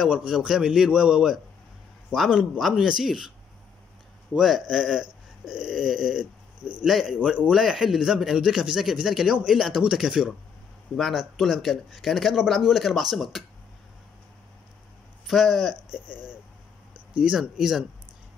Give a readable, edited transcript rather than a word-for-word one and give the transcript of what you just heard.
وقيام الليل وعمل يسير، ولا يحل لذنب ان يدركها في ذلك اليوم الا ان تموت كافرا. بمعنى تلهم كان رب العالمين يقول لك أنا بعصمك. ف إذا.